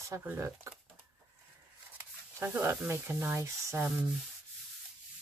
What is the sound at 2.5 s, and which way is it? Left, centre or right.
Speech, right.